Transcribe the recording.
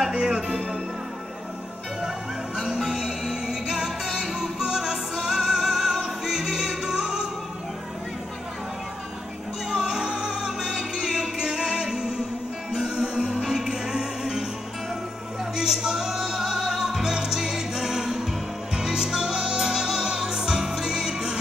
Lindo. Amiga, tem o coração ferido. O homem que eu quero não me quer. Estou perdida, estou sofrida.